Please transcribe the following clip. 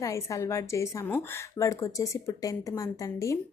Rice అలవాటు చేసాము. వాడికి వచ్చేసి ఇప్పుడు 10th month అండి.